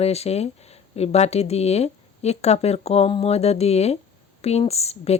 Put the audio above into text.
এসে বাটি দিয়ে 1 কাপের কম ময়দা দিয়ে পিঞ্চ বেক।